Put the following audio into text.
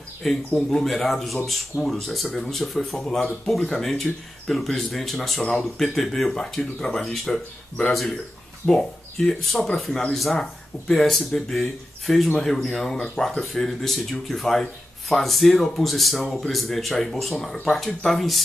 Em conglomerados obscuros. Essa denúncia foi formulada publicamente pelo presidente nacional do PTB, o Partido Trabalhista Brasileiro. Bom, e só para finalizar, o PSDB fez uma reunião na quarta-feira e decidiu que vai fazer oposição ao presidente Jair Bolsonaro. O partido estava em